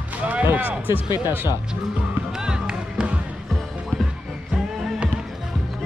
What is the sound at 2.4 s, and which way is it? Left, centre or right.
Music, centre.